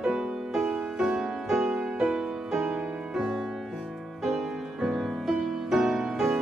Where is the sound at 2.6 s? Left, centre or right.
Centre.